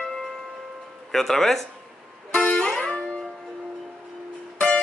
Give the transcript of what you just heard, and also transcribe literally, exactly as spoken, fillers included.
¿Qué otra vez?